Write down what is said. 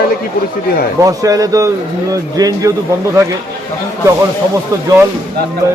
কি পরিস্থিতি হয়? বর্ষা এলে তো ড্রেন যেহেতু বন্ধ থাকে, তখন সমস্ত জল।